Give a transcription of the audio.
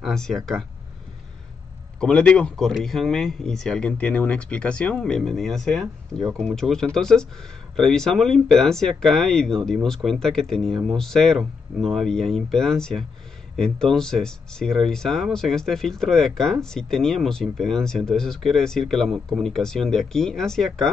Hacia acá. Como les digo, corríjanme y si alguien tiene una explicación, bienvenida sea. Yo con mucho gusto. Entonces, revisamos la impedancia acá y nos dimos cuenta que teníamos cero, no había impedancia. Entonces, si revisábamos en este filtro de acá, sí teníamos impedancia. Entonces, eso quiere decir que la comunicación de aquí hacia acá